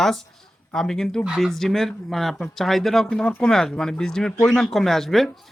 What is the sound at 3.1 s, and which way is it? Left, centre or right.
Speech, centre.